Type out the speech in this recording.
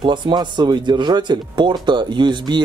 Пластмассовый держатель порта USB.